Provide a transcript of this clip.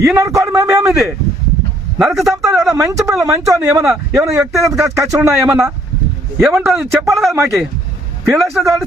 ఈ నరకోడు మేమేమిది నరక చంపుతాడు. ఏమన్నా మంచి పిల్ల మంచి అని ఏమన్నా వ్యక్తిగత ఖర్చులు ఉన్నా ఏమన్నా ఏమంటారు చెప్పాలి కదా మాకు. ఫీల్డ్ అసిస్టెంట్ కాబట్టి.